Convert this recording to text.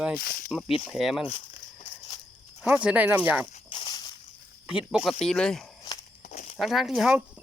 มาปิดแผลมัน เฮาสิได้น้ำยางผิดปกติเลย ทั้งๆ ที่เฮา